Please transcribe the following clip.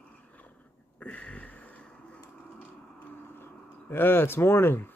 Yeah, it's morning.